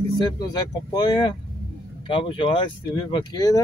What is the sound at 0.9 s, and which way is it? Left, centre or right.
Speech, centre.